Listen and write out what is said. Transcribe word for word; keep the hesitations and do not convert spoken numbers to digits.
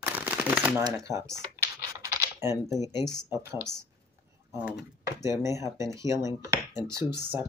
Is the Nine of Cups. And the Ace of Cups, um, there may have been healing in two separate.